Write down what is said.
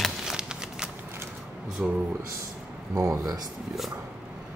Zoro is more or less the